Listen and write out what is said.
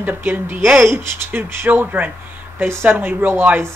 Up getting de-aged to children. They suddenly realize.